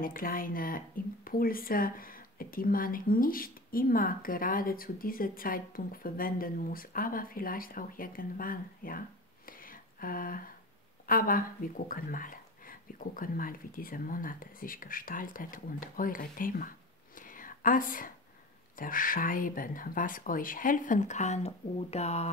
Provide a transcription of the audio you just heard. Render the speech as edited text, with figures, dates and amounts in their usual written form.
Kleine Impulse, die man nicht immer gerade zu diesem Zeitpunkt verwenden muss, aber vielleicht auch irgendwann, ja. Aber wir gucken mal. Wir gucken mal, wie dieser Monat sich gestaltet und eure Thema. Ass der Scheiben, was euch helfen kann oder.